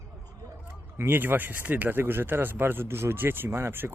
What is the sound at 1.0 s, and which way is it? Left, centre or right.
Speech, right.